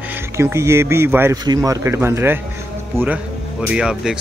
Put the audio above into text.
क्योंकि ये भी wire free market बन रहा है पूरा। और ये आप देख।